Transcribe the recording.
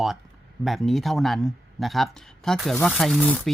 อร์ดแบบนี้เท่านั้นนะครับ ถ้าเกิดว่าใครมี